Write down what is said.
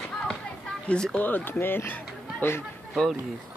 He's old man. How old he is?